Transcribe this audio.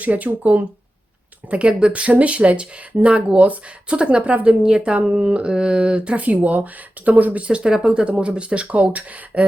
Przyjaciółką tak jakby przemyśleć na głos, co tak naprawdę mnie tam trafiło. Czy to może być też terapeuta, to może być też coach.